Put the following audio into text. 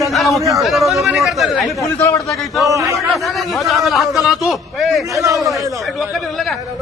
तुम्ही पोलिसाला वाटतंय का इथं? माझ्या अंगाला हात केला तू. डोकं फिरलं का?